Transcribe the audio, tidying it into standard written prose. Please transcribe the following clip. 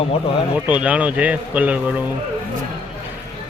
મોટો દાણો છે, કલર વાળો.